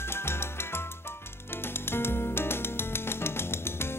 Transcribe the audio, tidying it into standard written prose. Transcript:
(no speech)